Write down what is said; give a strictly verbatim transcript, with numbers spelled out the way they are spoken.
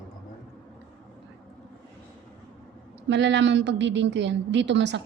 Kamay. Malalaman pag didiin ko yan. Dito masakit.